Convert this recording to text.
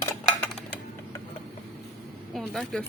Onu da göstereyim.